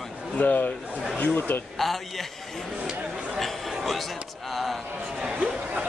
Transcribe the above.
The you with the. Oh yeah. What was it?